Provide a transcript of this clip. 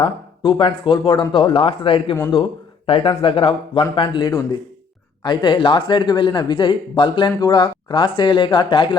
2 points కోల్పోవడంతో last రైడ్కి ముందు Titans దగ్గర 1 point lead ఉంది. అయితే లాస్ట్ రైడ్కి వెళ్ళిన విజయ్ బల్క్ లైన్ కూడా క్రాస్ చేయలేక ట్యాకిల్.